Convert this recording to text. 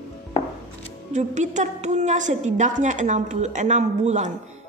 Jupiter punya setidaknya 66 bulan.